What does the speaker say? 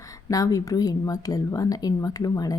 ನಾವಿಬ್ಬರು ಹೆಣ್ಮಕ್ಳಲ್ವ, ಹೆಣ್ಮಕ್ಳು.